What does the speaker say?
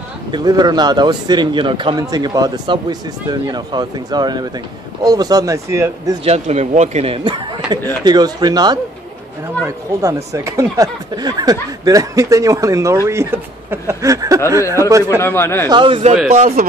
Believe it or not, I was sitting, you know, commenting about the subway system, you know, how things are and everything. All of a sudden, I see this gentleman walking in. Yeah. He goes, "Rinat?" And I'm like, hold on a second. Did I meet anyone in Norway yet? How do people know my name? How is that possible?